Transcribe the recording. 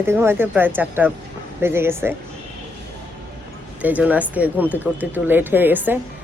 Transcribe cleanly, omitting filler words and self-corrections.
ঘুমাইতে প্রায় 4টা বেজে গেছে, এই জন্য আজকে ঘুম থেকে উঠতে একটু লেট হয়ে গেছে।